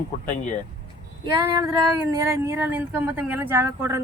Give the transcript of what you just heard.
ಕೊಟ್ಟಂಗೆ. ಏನು ಹೇಳಿದ್ರೆ ನೀರಲ್ಲಿ ನಿಂತ್ಕೊಂಬತ್ತು ನಮ್ಗೆಲ್ಲ ಜಾಗ ಕೊಡ್ರಿ.